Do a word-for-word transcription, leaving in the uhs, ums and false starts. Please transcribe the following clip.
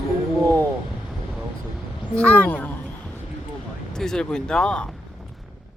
우와. 되게 잘 보인다.